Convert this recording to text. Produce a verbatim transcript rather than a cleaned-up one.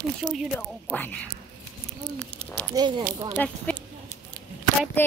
Let me show you the iguana. There's an iguana. That's right there.